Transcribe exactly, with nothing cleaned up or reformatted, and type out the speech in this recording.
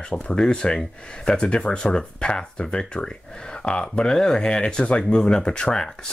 Producing, that's a different sort of path to victory. Uh, but on the other hand, it's just like moving up a track.